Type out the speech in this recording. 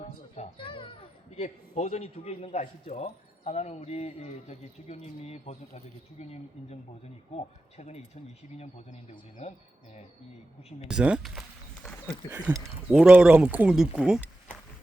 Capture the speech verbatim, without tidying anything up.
자, 이게 버전이 두 개 있는 거 아시죠? 하나는 우리 이, 저기 주교님이 버전, 아, 저기 주교님 인증 버전이 있고 최근에 이천이십이 년 버전인데 우리는 예, 이 구십 년 그래서 오라오라 하면 꼭 넣고.